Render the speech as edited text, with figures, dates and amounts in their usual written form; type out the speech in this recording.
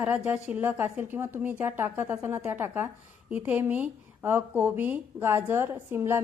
घरात ज्या शिल्लक असेल किंवा तुम्ही ज्या टाकत असाल ना त्या टाका. इथे मी कोबी, गाजर, सिमला.